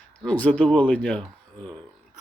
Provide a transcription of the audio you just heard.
Ну, задоволення.